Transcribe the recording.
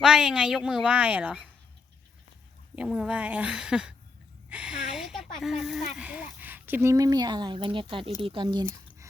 ไหว้ยังไงยกมือไหว้อะเหรอ ยกมือไหว้อะ หานี่จะปัดปัดปัดนี่แหละ คลิปนี้ไม่มีอะไรบรรยากาศดีๆตอนเย็น